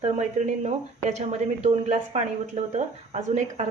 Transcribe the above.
तर मैत्रिणींनो, याच्यामध्ये मी 2 ग्लास पाणी ओतलं होतं, अजून एक.